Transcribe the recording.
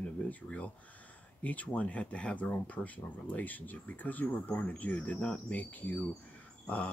Of Israel, each one had to have their own personal relationship. Because you were born a Jew did not make you